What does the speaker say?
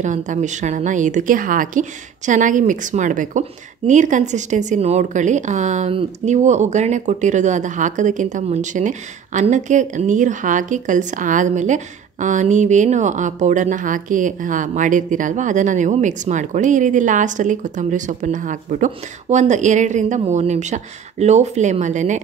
ಇರೋಂಥ ಮಿಶ್ರಣನ ಇದಕ್ಕೆ ಹಾಕಿ ಚೆನ್ನಾಗಿ ಮಿಕ್ಸ್ ಮಾಡಬೇಕು. ನೀರು ಕನ್ಸಿಸ್ಟೆನ್ಸಿ ನೋಡ್ಕೊಳ್ಳಿ. ನೀವು ಒಗ್ಗರಣೆ ಕೊಟ್ಟಿರೋದು ಅದು ಹಾಕೋದಕ್ಕಿಂತ ಮುಂಚೆನೇ ಅನ್ನಕ್ಕೆ ನೀರು ಹಾಕಿ ಕಲಸಿ ಆದಮೇಲೆ ನೀವೇನು ಆ ಪೌಡರ್ನ ಹಾಕಿ ಮಾಡಿರ್ತೀರಲ್ವ, ಅದನ್ನು ನೀವು ಮಿಕ್ಸ್ ಮಾಡ್ಕೊಳ್ಳಿ. ಈ ರೀತಿ ಲಾಸ್ಟಲ್ಲಿ ಕೊತ್ತಂಬರಿ ಸೊಪ್ಪನ್ನು ಹಾಕ್ಬಿಟ್ಟು ಒಂದು 2ರಿಂದ 3 ನಿಮಿಷ ಲೋ ಫ್ಲೇಮಲ್ಲೇ.